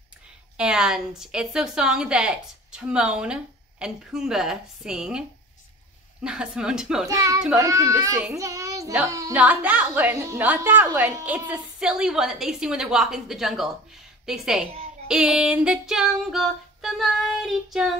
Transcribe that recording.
And it's a song that Timon and Pumbaa sing. Not Simone, Timon. Timon and Pumbaa sing. No, not that one. Not that one. It's a silly one that they sing when they're walking through the jungle. They say, in the jungle, the mighty jungle.